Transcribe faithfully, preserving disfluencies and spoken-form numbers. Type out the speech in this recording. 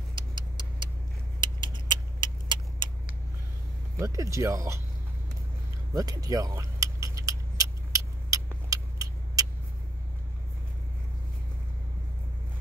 Look at y'all. Look at y'all.